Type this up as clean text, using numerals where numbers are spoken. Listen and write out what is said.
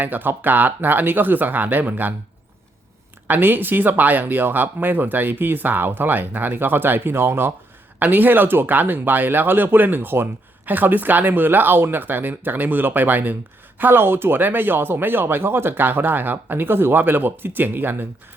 กับ top card นะอันนี้ก็คือสังหารได้เหมือนกัน อันนี้ชี้ spy อย่างเดียวครับ ไม่สนใจพี่สาวเท่าไหร่นะอันนี้ก็เข้าใจพี่น้องเนาะอันนี้ให้เราจั่วการ์ดหนึ่งใบแล้วก็เลือกผู้เล่นหนึ่งคน ให้เขา discard ในมือแล้วเอาจากในมือเราไปใบหนึ่งถ้าเราจั่วได้แม่ยอส่งแม่ยอไปเขาก็จัดการเขาได้ครับ อันนี้ก็ถือว่าเป็นระบบที่เจ๋งอีกอันหนึ่ง